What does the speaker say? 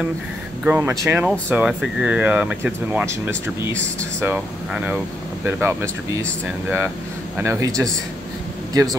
Growing my channel, so I figure my kid's been watching Mr. Beast, so I know a bit about Mr. Beast, and I know he just gives